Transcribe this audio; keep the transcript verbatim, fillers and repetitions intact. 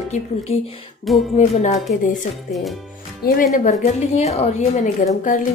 हल्की फुल्की भूख में बना के दे सकते हैं। ये मैंने बर्गर लिए हैं और ये मैंने गरम कर ली।